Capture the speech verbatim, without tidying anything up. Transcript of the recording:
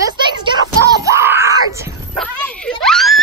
This thing's gonna fall apart!